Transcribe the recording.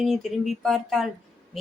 திரும்பிப் பார்த்தாள்.